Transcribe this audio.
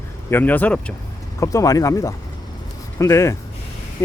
염려스럽죠. 겁도 많이 납니다. 근데.